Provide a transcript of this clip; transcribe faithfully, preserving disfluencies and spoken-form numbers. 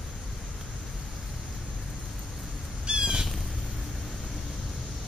(no speech)